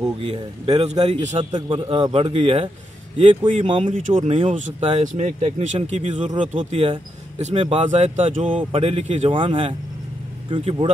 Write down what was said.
हो गई है, बेरोज़गारी इस हद तक बढ़ गई है। ये कोई मामूली चोर नहीं हो सकता है। इसमें एक टेक्नीशियन की भी ज़रूरत होती है। इसमें बाज़ाब्ता जो पढ़े लिखे जवान हैं, क्योंकि बूढ़ा।